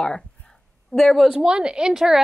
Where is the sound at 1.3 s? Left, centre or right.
Right.